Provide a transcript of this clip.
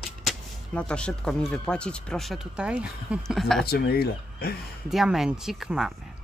No to szybko mi wypłacić, proszę tutaj. Zobaczymy ile. Diamencik mamy.